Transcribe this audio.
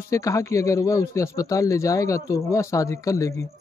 उससे कहा कि अगर वह उसे अस्पताल ले जाएगा तो वह शादी कर लेगी।